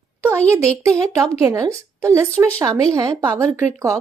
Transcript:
तो आइए देखते हैं टॉप गेनर्स। तो लिस्ट में शामिल हैं power grid Corp.